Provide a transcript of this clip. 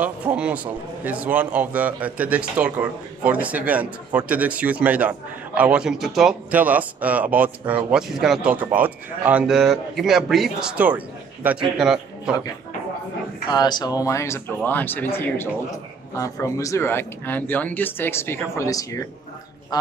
From Mosul. He's one of the TEDx talker for this event, for TEDxYouth Meydan. I want him to tell us about what he's gonna talk about and give me a brief story that you're gonna talk. Okay. So my name is Abdullah. I'm 17 years old. I'm from Mosul, Iraq. I'm the youngest TEDx speaker for this year.